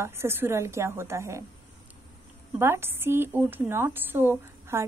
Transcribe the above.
ससुराल क्या होता है। But she would not show her.